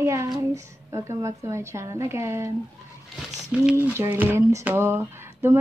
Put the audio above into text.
Hi guys! Welcome back to my channel again. It's me, Jerlyn. So,